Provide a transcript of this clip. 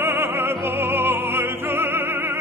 Volge.